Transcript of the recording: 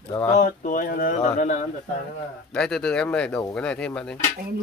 Được rồi. Đây từ từ em này đổ cái này thêm vào đi.